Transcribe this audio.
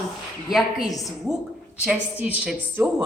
Який звук частіше всього